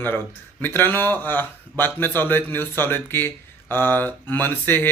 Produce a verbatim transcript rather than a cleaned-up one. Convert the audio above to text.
आहोत. मित्रांनो, अ, बातम्या चालू आहेत, न्यूज चालू आहेत की अ, मनसे हे.